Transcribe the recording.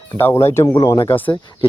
ডাউল আইটেমগুলো অনেক আছে। এই।